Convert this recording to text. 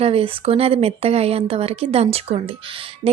వేసుకొని అది మెత్తగా అయ్యేంత వరకు దంచుకోండి.